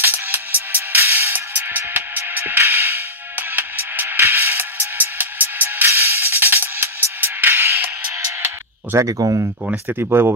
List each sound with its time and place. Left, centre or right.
0.0 s music: right
8.5 s a sound: right
9.8 s speech: right